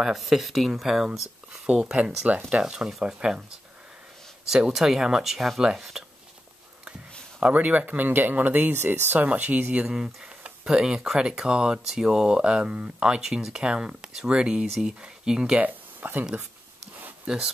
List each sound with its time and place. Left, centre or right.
0.0 s speech: centre
2.3 s speech: right
4.5 s speech: centre
7.3 s speech: right
8.7 s speech: right
9.2 s speech: right
9.8 s speech: centre
13.2 s speech: centre
15.6 s speech: right
17.3 s speech: right